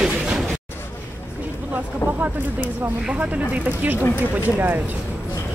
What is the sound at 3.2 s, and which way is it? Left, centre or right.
Speech, right.